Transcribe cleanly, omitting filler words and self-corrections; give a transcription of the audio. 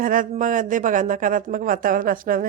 घरामध्ये बघा नकारात्मक वातावरण असणार नाही.